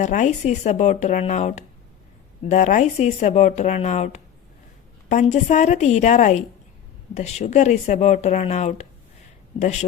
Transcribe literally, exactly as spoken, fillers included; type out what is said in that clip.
The rice is about to run out. The rice is about to run out. പഞ്ചസാര തീരാറായി. The sugar is about to run out. The.